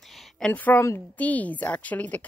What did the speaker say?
And from these, actually, the